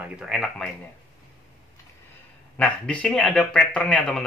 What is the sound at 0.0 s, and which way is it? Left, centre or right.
Speech, centre.